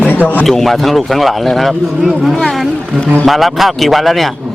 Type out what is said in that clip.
จูงมาทั้งลูกทั้งหลานเลยนะครับ ลูกทั้งหลาน มารับข้าวกี่วันแล้วเนี่ย?